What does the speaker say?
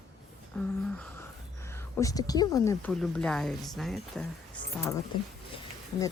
Ось такі вони полюбляють, знаєте, ставити. Вони.